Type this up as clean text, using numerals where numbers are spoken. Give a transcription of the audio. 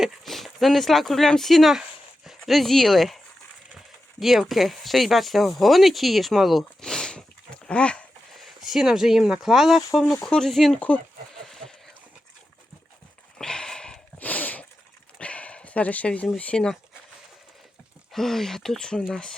Занесла кролям сіна, вже з'їли. Дівки, ще й, бачите, гонить її ж малу. А, сіна вже їм наклала в повну корзинку. Зараз ще візьму сіна. Ой, а тут що у нас?